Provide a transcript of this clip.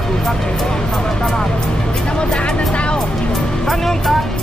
Tignan mo daan ng tao. Saan yung daan?